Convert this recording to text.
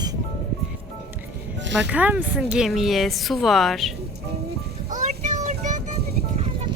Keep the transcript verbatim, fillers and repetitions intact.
Bakar mısın gemiye? Su var. Orada orada da bir tane.